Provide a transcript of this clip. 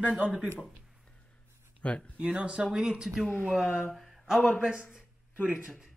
On the people. Right. So we need to do our best to reach it.